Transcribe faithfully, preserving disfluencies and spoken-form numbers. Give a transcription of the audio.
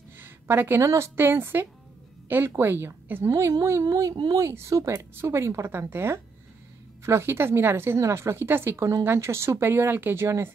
Para que no nos tense el cuello. Es muy, muy, muy, muy, súper, súper importante, ¿eh? Flojitas, mirad, estoy haciendo las flojitas y con un gancho superior al que yo necesito.